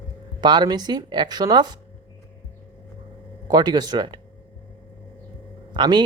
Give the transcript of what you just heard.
Permissive action of corticosteroid. আমি